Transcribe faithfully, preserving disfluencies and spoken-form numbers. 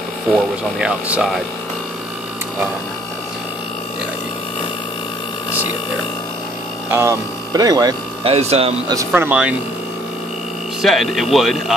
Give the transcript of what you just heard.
Before was on the outside. Um, yeah, you can see it there. Um, but anyway, as, um, as a friend of mine said, it would.